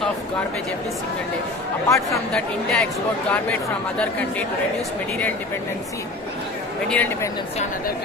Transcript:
Of garbage every single day. Apart from that, India export garbage from other country to reduce material dependency on other.